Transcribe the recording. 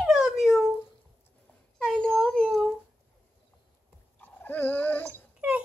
I love you. I love you. Can I